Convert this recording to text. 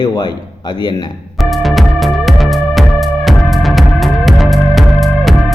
வாய், அது என்ன?